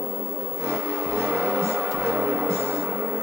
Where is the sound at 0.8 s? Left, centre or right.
Centre.